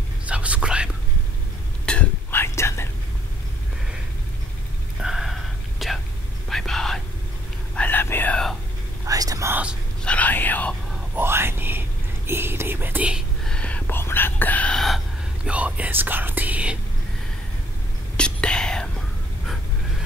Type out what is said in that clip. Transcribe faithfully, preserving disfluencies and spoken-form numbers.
Subscribe to my channel. じゃあ、バイバイ。I love you. 愛してます。サランヘヨ。お会いにイーリベディ。ボムランカヨエスカルティ。ジュテム。